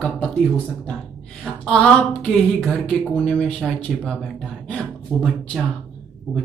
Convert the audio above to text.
पति हो सकता है, आपके ही घर के कोने में शायद छिपा बैठा है वो बच्चा।